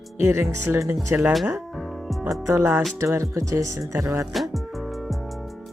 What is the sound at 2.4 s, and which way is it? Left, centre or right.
Speech, right.